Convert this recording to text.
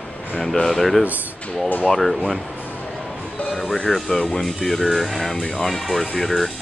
And there it is, the wall of water at Wynn. We're here at the Wynn Theater and the Encore Theater.